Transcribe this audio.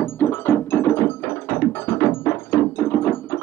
(no speech)